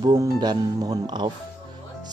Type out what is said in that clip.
Dan mohon maaf.